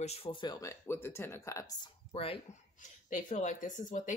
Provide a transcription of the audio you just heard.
Wish fulfillment with the Ten of Cups, right? They feel like this is what they